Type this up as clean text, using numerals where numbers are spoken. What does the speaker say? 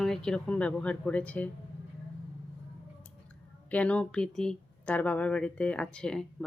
সঙ্গে কীরকম ব্যবহার করেছে, কেন প্রীতি তার বাবার বাড়িতে আছে।